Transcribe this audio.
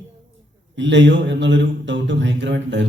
ഇല്ലയോ എന്നുള്ളൊരു ഡൗട്ട് ഭയങ്കരമായിട്ടുണ്ടായിരുന്നു.